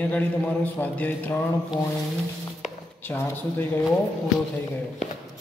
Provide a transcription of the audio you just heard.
આગળ તમારો સ્વાધ્યાય 3.4 શું થઈ ગયો? પૂરો થઈ ગયો.